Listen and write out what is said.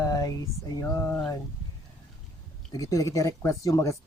Guys, ayan. Dagitoy dagiti request yo.